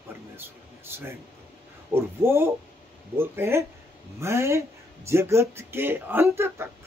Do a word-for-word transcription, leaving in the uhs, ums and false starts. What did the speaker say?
परमेश्वर ने, स्वयं। और वो बोलते हैं मैं जगत के अंत तक।